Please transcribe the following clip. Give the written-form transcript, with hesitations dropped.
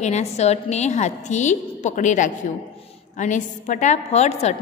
એના શર્ટને હાથથી પકડી રાખ્યું અને ફટાફટ શર્ટ.